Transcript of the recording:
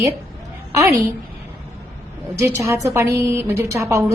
आणि जे चहाचं पाणी म्हणजे चहा पावडर.